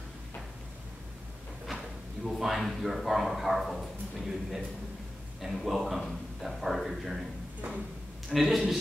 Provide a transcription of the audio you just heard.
You will find you are far more powerful when you admit and welcome that part of your journey. In addition to